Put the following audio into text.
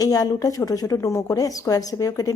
এই আলুটা ছোট ছোট ডুমো করে স্কোয়ার শেপেও কেটে।